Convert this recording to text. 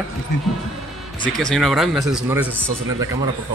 Así que, señor Abraham, me hace los honores de sostener la cámara, por favor.